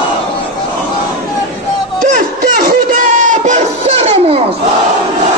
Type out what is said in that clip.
دست خدا بر سر ماست.